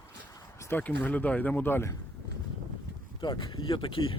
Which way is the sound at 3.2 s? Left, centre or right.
Left.